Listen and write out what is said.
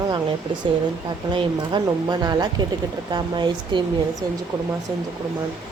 வாங்க எப்படி செய்கிறேன்னு பார்க்கலாம். என் மகன் ரொம்ப நாளாக கேட்டுக்கிட்டு இருக்கான், அம்மா ஐஸ்கிரீம் செஞ்சு கொடுமா செஞ்சு கொடுமான்னு.